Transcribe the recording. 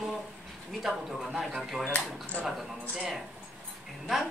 も見たことがない楽器を操る方々なので、何